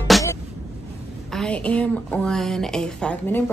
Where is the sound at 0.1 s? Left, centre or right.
Centre.